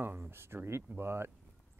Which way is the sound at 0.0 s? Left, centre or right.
Right.